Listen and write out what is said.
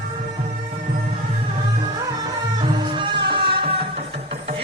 (no speech)